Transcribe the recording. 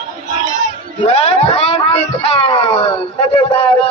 वाह खान खान मजेदार।